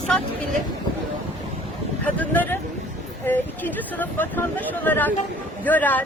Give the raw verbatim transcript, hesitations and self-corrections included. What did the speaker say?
Fırsat bilip kadınları e, ikinci sınıf vatandaş olarak gören.